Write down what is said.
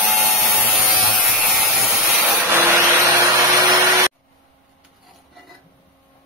(no speech)